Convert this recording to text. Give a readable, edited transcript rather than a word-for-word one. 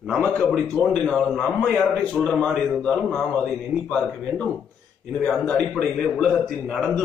நமக்கு அப்படி தோன்றினாலும் நம்ம யார்கிட்டையும் சொல்ற மாதிரி இருந்தாலும் நாம் அதை எண்ணி பார்க்க வேண்டும். எனவே அந்த அடிப்படையிலே உலகத்தில் நடந்து